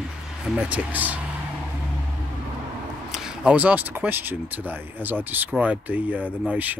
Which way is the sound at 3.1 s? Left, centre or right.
Centre.